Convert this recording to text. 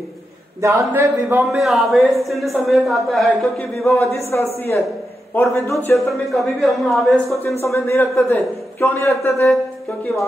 ध्यान दें, विभव में आवेश चिन्ह समेत आता है क्योंकि विभव अदिश राशि है और विद्युत क्षेत्र में कभी भी हम आवेश को चिन्ह समेत नहीं रखते थे। क्यों नहीं रखते थे? क्योंकि वहां